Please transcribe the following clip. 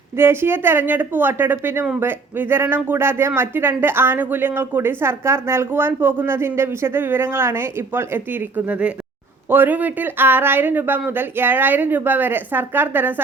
ദേശീയ തെരഞ്ഞെടുപ്പ് വോട്ടെടുപ്പിന് മുമ്പ് വിതരണം കൂടാതെ മറ്റ് രണ്ട് ആനുകൂല്യങ്ങൾ കൂടി സർക്കാർ നൽകുവാൻ പോകുന്നതിന്റെ വിശദ വിവരങ്ങളാണ് ഇപ്പോൾ എത്തിയിരിക്കുന്നത്. ഒരു വീട്ടിൽ 6000 രൂപ മുതൽ 7000 രൂപ വരെ സർക്കാർ.